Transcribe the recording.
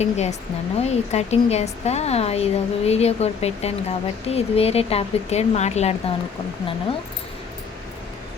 చేస్తున్నాను. ఈ కటింగ్ చేస్తా ఇది ఒక వీడియో కూడా పెట్టాను కాబట్టి ఇది వేరే టాపిక్ మాట్లాడదాం అనుకుంటున్నాను.